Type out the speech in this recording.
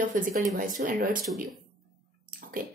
Your physical device to Android Studio. Okay.